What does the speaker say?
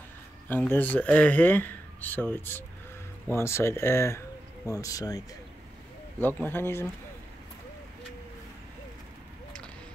And there's the air here, so it's one side air, one side lock mechanism.